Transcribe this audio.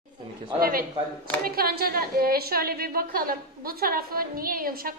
Evet. Şimdi önce şöyle bir bakalım. Bu tarafı niye yumuşak?